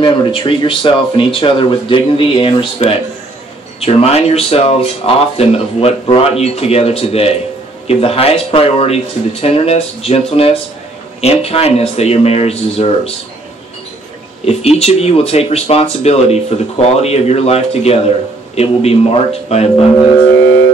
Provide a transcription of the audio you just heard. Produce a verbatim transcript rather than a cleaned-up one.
Remember to treat yourself and each other with dignity and respect. To remind yourselves often of what brought you together today. Give the highest priority to the tenderness, gentleness, and kindness that your marriage deserves. If each of you will take responsibility for the quality of your life together, it will be marked by abundance.